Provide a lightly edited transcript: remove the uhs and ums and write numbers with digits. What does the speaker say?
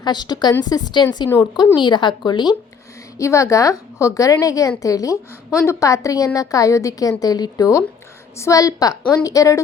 ಅಷ್ಟು ಕನ್ಸಿಸ್ಟೆನ್ಸಿ ನೋಡ್ಕೊಂಡು ನೀರು ಹಾಕ್ಕೊಳ್ಳಿ. ಇವಾಗ ಒಗ್ಗರಣೆಗೆ ಅಂಥೇಳಿ ಒಂದು ಪಾತ್ರೆಯನ್ನು ಕಾಯೋದಕ್ಕೆ ಅಂತೇಳಿಟ್ಟು ಸ್ವಲ್ಪ ಒಂದು 2.